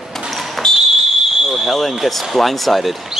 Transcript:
Oh, Helen gets blindsided.